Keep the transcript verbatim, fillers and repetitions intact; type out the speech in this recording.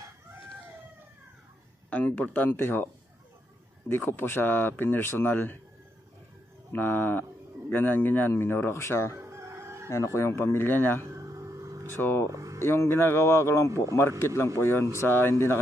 Ang importante ho, di ko po siya pinersonal na ganyan ganyan, minura ko siya, ano ko yung pamilya niya. So yung ginagawa ko lang po, market lang po yon sa hindi na.